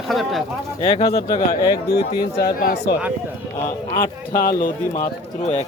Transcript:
1000 টাকা। 1000 টাকা। 1 2 3 4 5 6 8টা লদি মাত্র।